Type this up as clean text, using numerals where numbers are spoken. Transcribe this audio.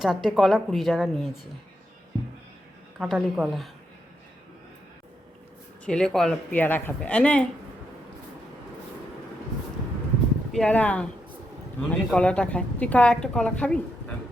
চারটে কলা 20 টাকা নিয়েছে, কাঁটালি কলা। ছেলে কলা পেয়ারা খাবে, এনে পেয়ারা। আমি কলাটা খাই, তুই খা, একটা কলা খাবি?